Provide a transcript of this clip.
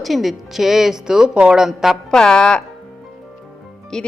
వచ్చింది చేస్తూ పోవడం తప్ప. ఇది.